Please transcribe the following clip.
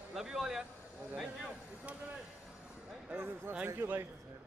Love you all यार, thank you. Thank you भाई।